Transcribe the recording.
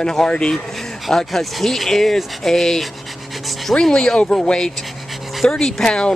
Hardy, because he is a extremely overweight 30-pound